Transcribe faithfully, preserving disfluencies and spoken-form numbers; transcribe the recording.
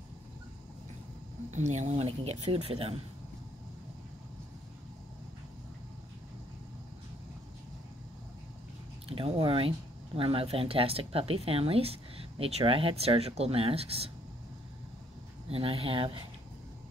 I'm the only one that can get food for them. And don't worry, one of my fantastic puppy families made sure I had surgical masks. And I have